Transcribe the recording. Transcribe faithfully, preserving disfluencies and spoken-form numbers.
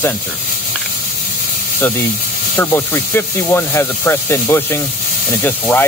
Center. So the Turbo three fifty one has a pressed in bushing, and it just rides.